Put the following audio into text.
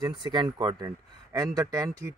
In second quadrant, and the tan theta.